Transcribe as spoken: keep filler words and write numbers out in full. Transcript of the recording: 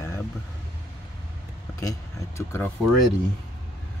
Okay, I took it off already.